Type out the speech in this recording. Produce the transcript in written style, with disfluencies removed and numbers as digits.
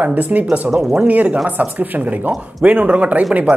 And Disney பிளஸோட 1 இயருக்கான subscription கிடைக்கும். வேணுன்றவங்க try பண்ணி பாருங்க.